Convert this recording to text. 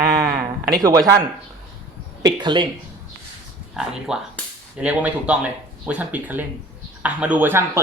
อันนี้คือเวอร์ชั่น ปิดคันเร่ง อันนี้ดีกว่าอย่าเรียกว่าไม่ถูกต้องเลยเวอร์ชันปิดคันเร่งอ่ะมาดูเวอร์ชันเปิด